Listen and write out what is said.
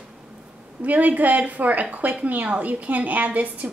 Really good for a quick meal. You can add this to